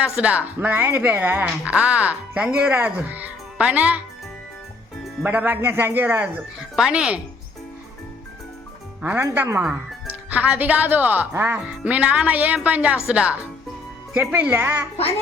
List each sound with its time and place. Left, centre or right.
0.0 s speech: centre
5.2 s speech: right
6.7 s speech: centre
9.3 s a woman's voice: right
9.6 s speech: right
11.6 s speech: centre
14.3 s a woman's voice: right